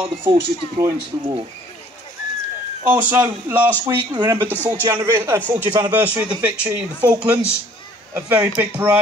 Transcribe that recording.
Of the forces deploying to the war. Also, last week we remembered the 40th anniversary of the victory of the Falklands, a very big parade.